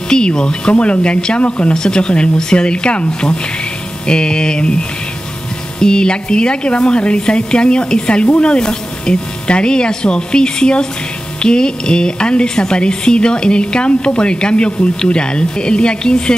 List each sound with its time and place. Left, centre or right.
0.1 s speech: centre